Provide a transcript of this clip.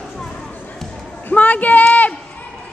Come on, Gabe!